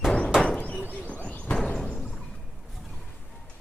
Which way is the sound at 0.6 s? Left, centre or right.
Left.